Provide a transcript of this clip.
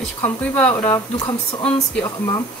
Ich komme rüber oder du kommst zu uns, wie auch immer.